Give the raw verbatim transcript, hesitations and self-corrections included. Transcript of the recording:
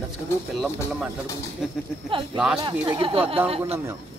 పిల్లం పిల్లం మాట్లాడుకుంటే లాస్ట్ మీ దగ్గరికి వద్దాం అనుకున్నాం మేము.